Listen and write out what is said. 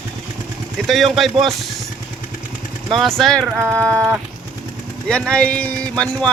Ito yung kay boss. Mga sir, yan ay manual.